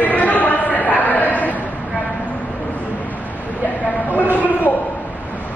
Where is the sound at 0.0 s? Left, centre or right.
Left.